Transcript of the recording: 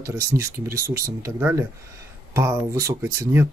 С низким ресурсом и так далее, по высокой цене.